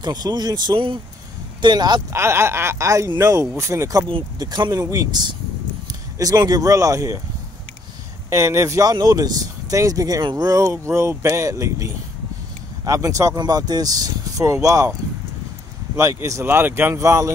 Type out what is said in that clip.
Conclusion soon, then I know within the coming weeks, it's gonna get real out here. And if y'all notice, things been getting real, real bad lately. I've been talking about this for a while. Like, it's a lot of gun violence.